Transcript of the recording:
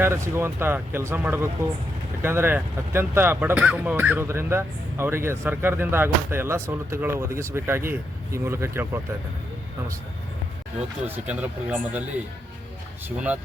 ಪರಿಹಾರ ಸಿಗುವಂಥ ಕೆಲಸ ಮಾಡಬೇಕು. ಯಾಕಂದರೆ ಅತ್ಯಂತ ಬಡ ಕುಟುಂಬ ಹೊಂದಿರೋದ್ರಿಂದ ಅವರಿಗೆ ಸರ್ಕಾರದಿಂದ ಆಗುವಂಥ ಎಲ್ಲ ಸವಲತ್ತುಗಳು ಒದಗಿಸಬೇಕಾಗಿ ಈ ಮೂಲಕ ಕೇಳ್ಕೊಳ್ತಾ ಇದ್ದೇನೆ. ನಮಸ್ತೆ. ಇವತ್ತು ಸಿಕಂದ್ರಪುರ ಗ್ರಾಮದಲ್ಲಿ ಶಿವನಾಥ್.